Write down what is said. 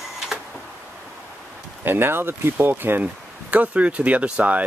And now the people can go through to the other side.